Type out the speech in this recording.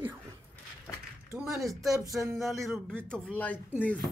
Too many steps and a little bit of lightness.